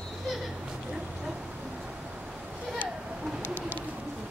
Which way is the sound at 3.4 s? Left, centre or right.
Right.